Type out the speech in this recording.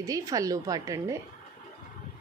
ఇది పళ్ళు పార్ట్ అండి.